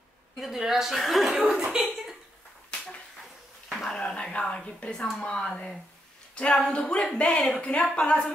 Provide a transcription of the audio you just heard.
Il video durerà 5 minuti. Ma no, raga, che presa male. Cioè, era venuto pure bene perché noi a parlare.